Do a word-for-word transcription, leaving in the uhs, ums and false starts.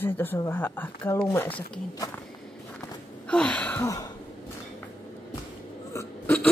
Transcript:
Se tuossa on vähän aikaa lumessakin.